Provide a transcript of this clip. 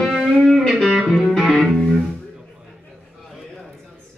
(no speech)